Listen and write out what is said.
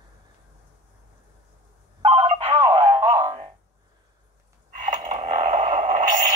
Power on.